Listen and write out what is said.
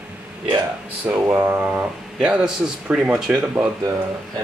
Yeah, so yeah, this is pretty much it about the